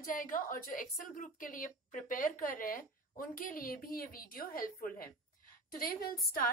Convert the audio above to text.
जाएगा और जो एक्सेल ग्रुप के लिए प्रिपेयर कर रहे हैं उनके लिए भी ये वीडियो हेल्पफुल है। Today we'll start.